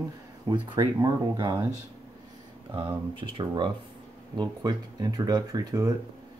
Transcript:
With Crape Myrtle, guys. Just a rough little quick introductory to it.